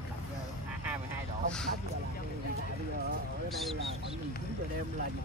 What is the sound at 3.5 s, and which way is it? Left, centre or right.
Speech, centre.